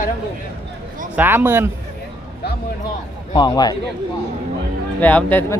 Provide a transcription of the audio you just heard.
30,000 30,000 ห้อง ห้องไว้ แล้วแต่มัน